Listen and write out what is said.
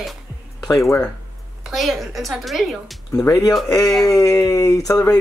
Play it where? Play it inside the radio. In the radio? Hey, tell the radio.